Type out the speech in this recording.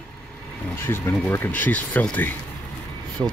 Well, she's been working. She's filthy. Filthy.